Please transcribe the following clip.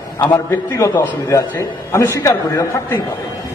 আমার ব্যক্তিগত অসুবিধা আছে, আমি স্বীকার করি, থাকতেই পারে।